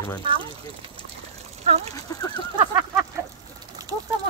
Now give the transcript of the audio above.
Không. Không.